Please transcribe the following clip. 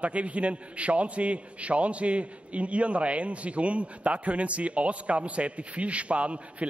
Da gebe ich Ihnen, schauen Sie in Ihren Reihen sich um, da können Sie ausgabenseitig viel sparen.